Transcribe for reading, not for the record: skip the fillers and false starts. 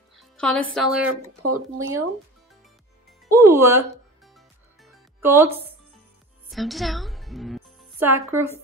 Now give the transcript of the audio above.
Constellar Podium. Ooh. Gold. Sound it out. Sacrifice.